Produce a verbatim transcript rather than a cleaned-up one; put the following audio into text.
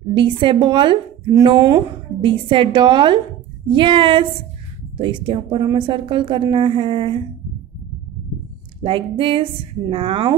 D से ball no, D से doll yes. तो इसके ऊपर हमें सर्कल करना है like this. Now.